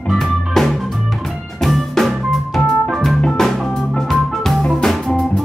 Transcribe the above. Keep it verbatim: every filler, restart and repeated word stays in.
(no speech)